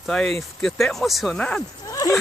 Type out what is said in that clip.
Tá aí, fiquei até emocionado.